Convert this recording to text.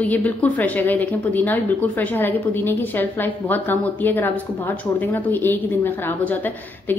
ये बिल्कुल फ्रेश है। देखें पुदीना भी बिल्कुल फ्रेश है। हालांकि पुदीने की शेल्फ लाइफ बहुत कम होती है, अगर आप इसको बाहर छोड़ देंगे ना तो ये एक ही दिन में ख़राब हो जाता है, लेकिन।